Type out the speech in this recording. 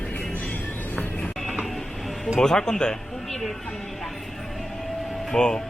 뭐 살 건데? 고기를 삽니다. 뭐?